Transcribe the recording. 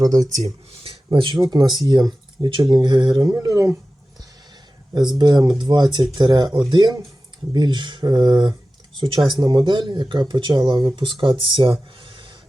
Продавці. Значить, от у нас є лічильник Гейгера Мюллера SBM 20-1, більш сучасна модель, яка почала випускатися.